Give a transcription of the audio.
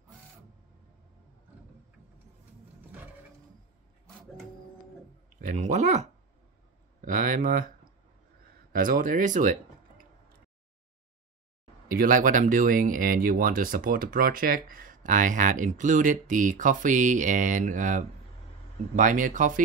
And voila! That's all there is to it. If you like what I'm doing and you want to support the project, I had included the Ko-fi and buy me a coffee.